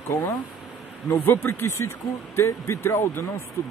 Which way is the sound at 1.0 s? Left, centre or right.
Left.